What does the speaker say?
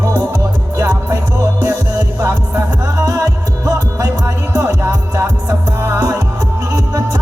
ด อย่าไปโทษแกเลยบักสหาย เพราะไผๆ ก็อยากจะสบาย มีเงินใช